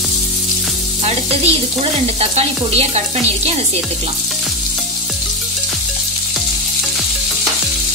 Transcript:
அடுத்தது இது கூட 2 தக்காளி பொடியாக கட் பண்ணியிருக்கேன், அதை சேர்த்துக்கலாம்.